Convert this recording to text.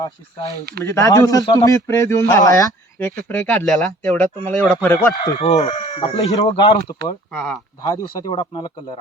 Size. म्हणजे 10 दिवसात तुम्ही स्प्रे देऊन झाला, या एक स्प्रे काढलेला, तेवढ्यात तुम्हाला एवढा फरक वाटतोय. हो, आपलं हिरवं गार होतं फळ. हा हा 10 दिवसात एवढा आपल्याला कलर.